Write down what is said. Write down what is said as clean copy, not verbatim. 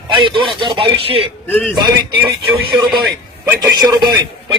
आहे 2000, 2200, 22, 23, 2400 रुपये, 2500 रुपये.